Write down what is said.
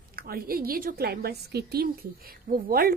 और ये जो क्लाइंबर्स की टीम थी वो वर्ल्ड